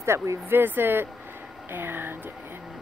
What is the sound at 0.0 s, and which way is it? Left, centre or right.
Speech, right.